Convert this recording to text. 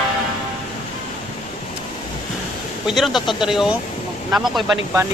Pwede rin to diri oh. Namo ko'y banig-banig.